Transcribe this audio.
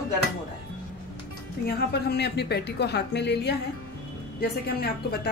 गर्म हो रहा है। तो यहाँ पर हमने अपनी पैटी को हाथ में ले लिया है। जैसे कि हमने आपको बताया।